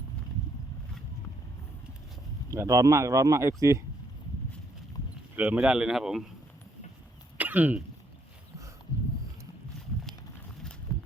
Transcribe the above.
แดดร้อนมากร้อนมาก FC เหลือไม่ได้เลยนะครับผม